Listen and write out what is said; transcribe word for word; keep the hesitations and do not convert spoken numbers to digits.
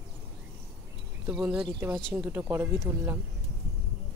তো বন্ধুরা দেখতে পাচ্ছেন দুটো করবি তুললাম।